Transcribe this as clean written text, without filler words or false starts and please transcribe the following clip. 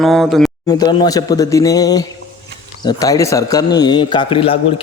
तर मित्रांनो, अशा पद्धतीने तायडे सरकारने काकडी लागवड.